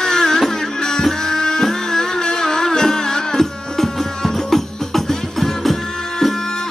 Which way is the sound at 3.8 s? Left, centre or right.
Centre.